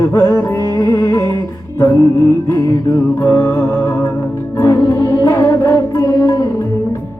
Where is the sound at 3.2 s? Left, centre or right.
Left.